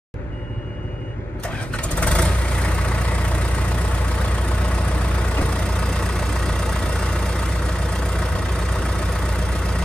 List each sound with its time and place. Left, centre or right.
1.8 s vehicle: left